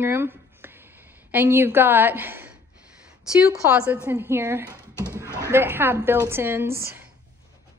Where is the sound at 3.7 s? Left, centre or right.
Centre.